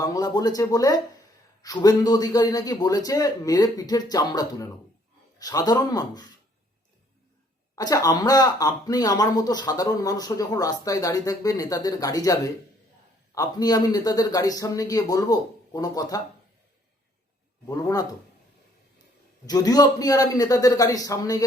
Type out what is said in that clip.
বাংলা বলেছে বলে শুভেন্দু অধিকারী নাকি বলেছে মেরে পিঠের চামড়া তুলে নেব। সাধারণ মানুষ। আচ্ছা, আমরা, আপনি আমার মতো সাধারণ মানুষও যখন রাস্তায় দাঁড়িয়ে থাকবে, নেতাদের গাড়ি যাবে, আপনি আমি নেতাদের গাড়ির সামনে গিয়ে বলবো কোনো কথা? বলবো না তো। যদিও আপনি আর আমি নেতাদের গাড়ির সামনে গেলে।